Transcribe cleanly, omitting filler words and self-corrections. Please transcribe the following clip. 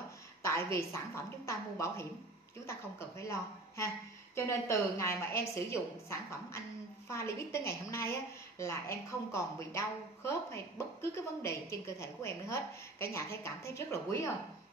Tại vì sản phẩm chúng ta mua bảo hiểm, chúng ta không cần phải lo ha. Cho nên từ ngày mà em sử dụng sản phẩm Alpha Lipid tới ngày hôm nay á, là em không còn bị đau khớp hay bất cứ cái vấn đề trên cơ thể của em nữa hết. Cả nhà thấy cảm thấy rất là quý không?